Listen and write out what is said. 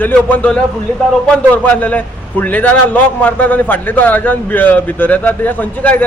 Open दवरल्यार फुडली दार ओपन दवरपा आसलेलें. फुडले दारार लॉक मारतात आनी फाटल्या दाराच्यान भितर येतात. हे खंयचे कायदे?